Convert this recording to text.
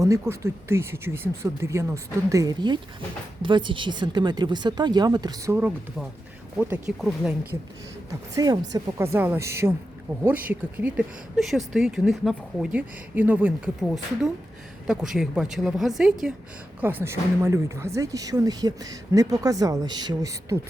Вони коштують 1899, 26 см висота, діаметр 42. Отакі кругленькі. Так, це я вам все показала, що горщики, квіти, ну, що стоїть у них на вході, і новинки посуду. Також я їх бачила в газеті. Класно, що вони малюють в газеті, що у них є. Не показала ще ось тут.